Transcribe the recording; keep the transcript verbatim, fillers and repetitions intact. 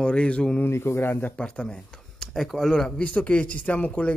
Reso un unico grande appartamento. Ecco, allora, visto che ci stiamo collegando